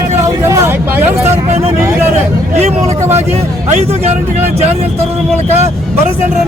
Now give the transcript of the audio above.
ಅವರಿಗೆಲ್ಲ 2,000 ರೂಪಾಯಿನ ನೀಡಿದ್ದಾರೆ. ಈ ಮೂಲಕವಾಗಿ ಐದು ಗ್ಯಾರಂಟಿಗಳ ಜಾರಿಯಲ್ಲಿ ತರುವುದರ ಮೂಲಕ ಬಡ ಜನರನ್ನು.